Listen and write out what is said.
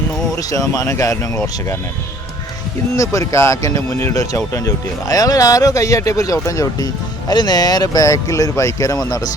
90% കാരണം ഞങ്ങൾ ഓട്ടോറിക്ഷക്കാരനായിട്ട്. ഇന്നിപ്പോൾ ഒരു കാക്കന്റെ മുന്നിലുള്ള ഒരു ചവിട്ടം ചവിട്ടിയത്, അയാൾ ആരോ കൈയാട്ടിയപ്പോൾ ഒരു ചവിട്ടം ചവിട്ടി, അതിൽ നേരെ ബാക്കിലൊരു ബൈക്കാരൻ വന്നവിടെ.